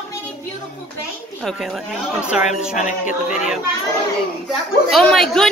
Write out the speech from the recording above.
Okay, let me. I'm sorry, I'm just trying to get the video. Oh my goodness.